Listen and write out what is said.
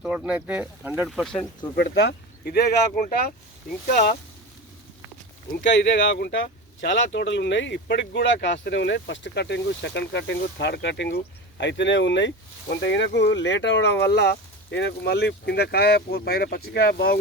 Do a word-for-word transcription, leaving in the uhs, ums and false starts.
తోటనైతే hundred percent చూపెడతా. ఇదే కాకుండా ఇంకా ఇంకా ఇదే కాకుండా చాలా తోటలు ఉన్నాయి. ఇప్పటికి కూడా కాస్తూనే ఉన్నాయి. First cutting, second cutting, third cutting అయితేనే ఉన్నాయి. కొంత ఈయనకు లేట్ అవ్వడం వల్ల ఈయనకు మళ్ళీ కింద కాయ పో- పైన పచ్చికాయ బాగు.